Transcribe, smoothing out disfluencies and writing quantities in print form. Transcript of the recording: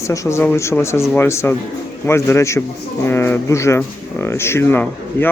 Все, що залишилося з вальса. Вальс, до речі, дуже щільна.